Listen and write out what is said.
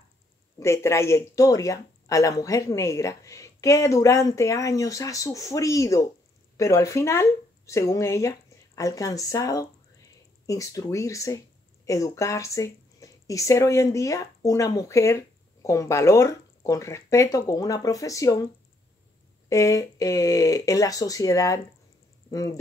De trayectoria a la mujer negra que durante años ha sufrido, pero al final, según ella, ha alcanzado instruirse, educarse y ser hoy en día una mujer con valor, con respeto, con una profesión en la sociedad.